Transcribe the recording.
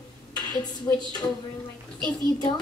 It switched over. Like, if you don't